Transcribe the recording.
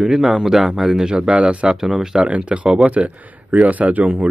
محمود احمدی نژاد بعد از ثبت نامش در انتخابات ریاست جمهوری.